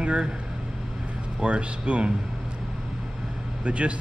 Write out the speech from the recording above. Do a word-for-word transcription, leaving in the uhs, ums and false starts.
Finger or a spoon, but just